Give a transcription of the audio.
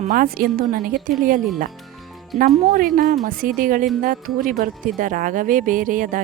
ನಮಾಜ್ ಎಂದು ನನಗೆ ತಿಳಿಯಲಿಲ್ಲ. ನಮ್ಮೂರಿನ ಮಸೀದಿಗಳಿಂದ ತೂರಿ ಬರುತ್ತಿದ್ದ ರಾಗವೇ ಬೇರೆಯದಾಗಿತ್ತು.